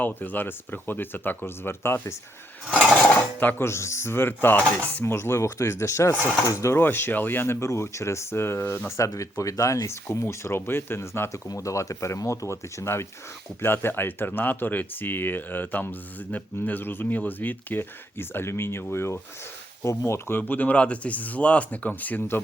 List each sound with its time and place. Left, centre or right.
0.0 s speech: left
3.6 s speech: left
5.0 s speech: left
6.7 s speech: left
9.0 s speech: left